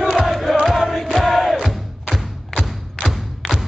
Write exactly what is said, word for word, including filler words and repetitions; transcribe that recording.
Like a hurricane.